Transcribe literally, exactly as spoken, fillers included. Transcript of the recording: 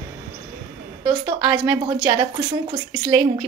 दोस्तों आज मैं बहुत ज़्यादा खुश हूँ। खुश इसलिए हूँ कि।